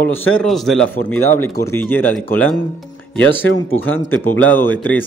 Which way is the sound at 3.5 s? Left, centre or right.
Left.